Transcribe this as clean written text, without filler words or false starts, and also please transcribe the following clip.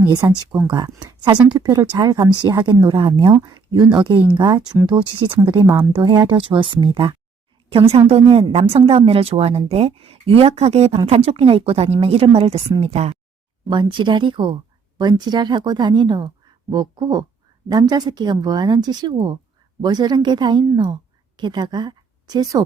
예산 직권과 사전투표를 잘 감시하겠노라 하며 윤 어게인과 중도 지지층들의 마음도 헤아려 주었습니다. 경상도는 남성다운 면을 좋아하는데 유약하게 방탄조끼나 입고 다니면 이런 말을 듣습니다. 뭔 지랄이고 뭔 지랄하고 다니노, 뭐고 남자 새끼가 뭐하는 짓이고 뭐 저런 게 다 있노, 게다가 재수.